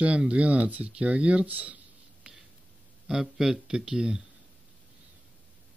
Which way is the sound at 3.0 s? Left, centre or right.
Centre.